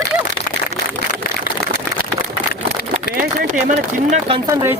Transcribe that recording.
Patient ఏమైనా చిన్న concern rise.